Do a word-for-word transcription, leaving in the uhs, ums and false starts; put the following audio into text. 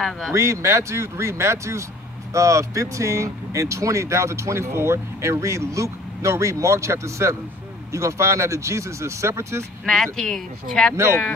Read Matthew, read Matthew's uh, fifteen and twenty down to twenty-four, and read Luke, no, read Mark chapter seven. You're gonna find out that Jesus is a separatist. Matthew chapter. No.